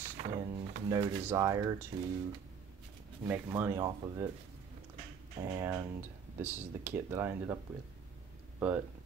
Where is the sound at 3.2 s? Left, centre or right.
Centre.